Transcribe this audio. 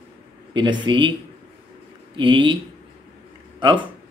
പിന്നെ C, E, F.